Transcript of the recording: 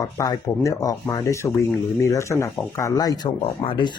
ปลายผมเนี่ยออกมาได้สวิง หรือมีลักษณะของการไล่ทรงออกมาได้